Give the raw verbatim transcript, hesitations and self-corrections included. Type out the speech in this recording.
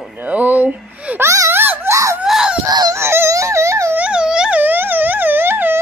No.